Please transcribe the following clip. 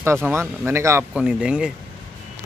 सामान। मैंने कहा आपको नहीं देंगे।